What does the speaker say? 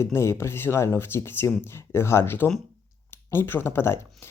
Від неї професіонально втік цим гаджетом і пішов нападати.